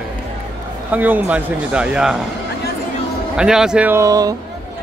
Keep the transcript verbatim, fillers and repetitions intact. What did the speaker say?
황영웅 만세입니다. 야. 안녕하세요. 안녕하세요.